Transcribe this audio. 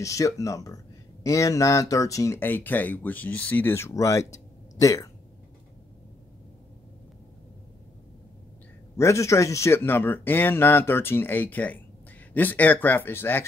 Ship number N913AK, which you see this right there. Registration ship number N913AK. This aircraft is